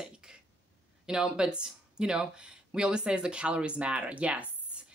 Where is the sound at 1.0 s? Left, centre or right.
Centre.